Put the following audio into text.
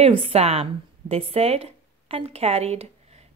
Brave Sam, they said, and carried.